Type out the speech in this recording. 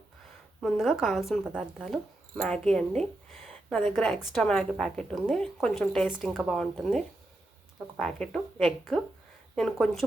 ముందుగా కావాల్సిన పదార్థాలు మ్యాగీ అండి. నా దగ్గర extra Maggi packet ఉంది, కొంచెం టేస్ట్ ఇంకా బాగుంటుంది. ఒక ప్యాకెట్ ఎగ్, నేను కొంచెం.